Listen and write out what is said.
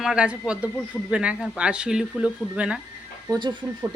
আমার গাছে পদ্ম ফুল ফুটবে না, আর শিউলি ফুলও ফুটবে না, প্রচুর ফুল ফোটে।